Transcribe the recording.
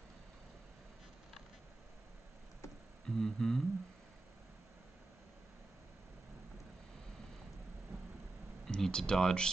Need to dodge